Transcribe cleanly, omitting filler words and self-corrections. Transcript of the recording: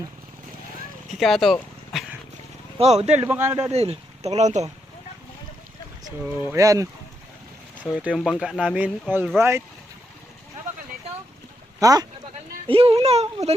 Kikato. Oh, Del, bangka na daw, Del. Ito ko lang to. So, ayan. So, ito yung bangka namin. All right. Ha? Ayun na. Madali.